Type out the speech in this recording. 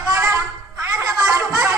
खाण्याचा वास.